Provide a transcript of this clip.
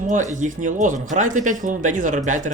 Їхній лозунг: грайте 5 хвилин в день і заробляйте.